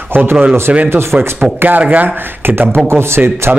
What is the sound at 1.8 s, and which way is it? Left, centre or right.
Speech, right.